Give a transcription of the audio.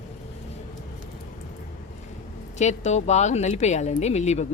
చేత్తో బాగా నలిపేయాలండి మిల్లీబగ్.